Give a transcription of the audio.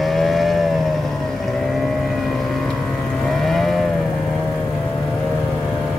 (no speech)